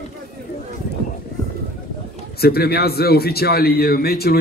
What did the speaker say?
Se premiază oficialii meciului.